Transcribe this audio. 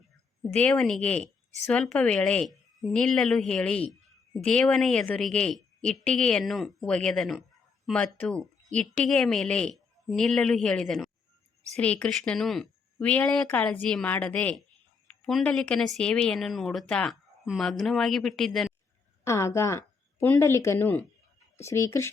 ದೇವನಿಗೆ ಸ್ವಲ್ಪ ವೇಳೆ ನಿಲ್ಲಲು ಹೇಳಿ ದೇವನ ಎದುರಿಗೆ ಇಟ್ಟಿಗೆಯನ್ನು ಒಗೆದನು ಮತ್ತು ಇಟ್ಟಿಗೆಯ ಮೇಲೆ ನಿಲ್ಲಲು ಹೇಳಿದನು. ಶ್ರೀಕೃಷ್ಣನು ವೇಳೆಯ ಕಾಳಜಿ ಮಾಡದೆ ಪುಂಡಲೀಕನ ಸೇವೆಯನ್ನು ನೋಡುತ್ತಾ ಮಗ್ನವಾಗಿ ಬಿಟ್ಟಿದ್ದನು. ಆಗ ಪುಂಡಲೀಕನು ಶ್ರೀಕೃಷ್ಣ.